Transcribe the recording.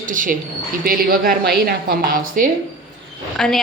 છે એ પેલી વઘારમાં એ નાખવામાં આવશે. અને.